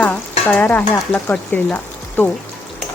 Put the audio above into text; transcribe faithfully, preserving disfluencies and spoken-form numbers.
तयार आहे आपला कट केलेला तो.